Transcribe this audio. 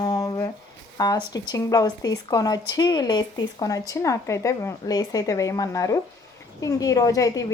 ఆ stitching blouse తీసుకొని వచ్చి, లేస్ తీసుకొని వచ్చి నాకైతే లేస్ అయితే వేయమన్నారు. ఇంక ఈరోజు అయితే.